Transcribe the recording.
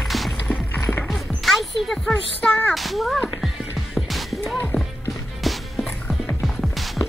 I see the first stop. Look. Look.